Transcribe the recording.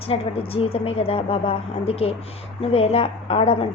ఇచ్చినటువంటి జీవితమే కదా బాబా. అందుకే నువ్వు ఎలా ఆడమంటే.